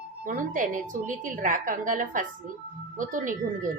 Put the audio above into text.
म्हणून त्याने चुलीतील राख अंगाला फासली व तो निघून गेला.